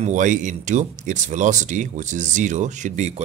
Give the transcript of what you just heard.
My into its velocity, which is 0, should be equal.